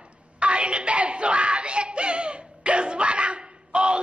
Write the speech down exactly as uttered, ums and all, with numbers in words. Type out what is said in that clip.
Aynı ben Suavi. Kız bana, oğlan.